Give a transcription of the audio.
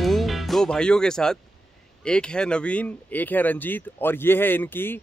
हूँ दो भाइयों के साथ, एक है नवीन, एक है रंजीत, और ये है इनकी।